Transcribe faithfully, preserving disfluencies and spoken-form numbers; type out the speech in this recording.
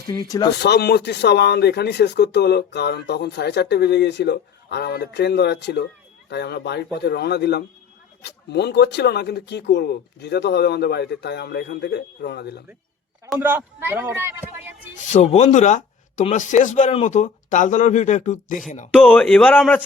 নিচ্ছিলাম। তো সব মস্তি সব আনন্দ এখানেই শেষ করতে হলো, কারণ তখন সাড়ে চারটে বেজে গিয়েছিল আর আমাদের ট্রেন ধরার ছিল, তাই আমরা বাড়ির পথে রওনা দিলাম। মন করছিল না, কিন্তু কি করব, যেতে তো হবে আমাদের বাড়িতে, তাই আমরা এখান থেকে রওনা দিলাম। বন্ধুরা, সো বন্ধুরা, তোমরা শেষবারের মতো তালতলার ভিউটা একটু দেখে নাও। তো এবার আমরা।